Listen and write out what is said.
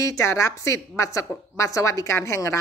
ที่จะรับสิทธิ์บัตรสวัสดิการแห่งรัฐ